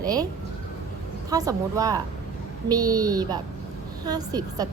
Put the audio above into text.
ถ้าสมมุติว่ามีแบบ 50 ส